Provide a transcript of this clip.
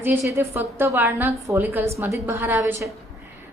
જે છે તે ફક્ત વાળના ફોલિકલ્સમાંથી જ બહાર આવે છે.